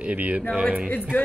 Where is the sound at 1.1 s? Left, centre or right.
Left.